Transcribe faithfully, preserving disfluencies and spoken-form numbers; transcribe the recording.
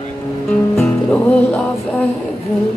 That all I've ever.